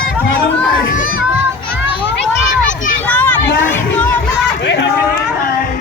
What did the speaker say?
ขอดูไข่ ไม่